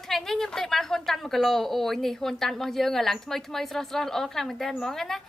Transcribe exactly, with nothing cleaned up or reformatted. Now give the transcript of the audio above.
ថ្ងៃនេះខ្ញុំទិញបានហ៊ុនតាន់មួយគីឡូអូយនេះហ៊ុនតាន់របស់យើងឡើងថ្មីថ្មីស្រស់ស្រស់ល្អខ្លាំងមែនទែនហ្មងណា។